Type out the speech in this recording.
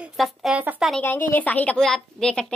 सस्ता नहीं कहेंगे, ये साहिल कपूर आप देख सकते हैं।